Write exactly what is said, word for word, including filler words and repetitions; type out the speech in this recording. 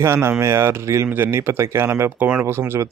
क्या नाम है यार रील, मुझे नहीं पता क्या नाम है, आप कमेंट बॉक्स में मुझे।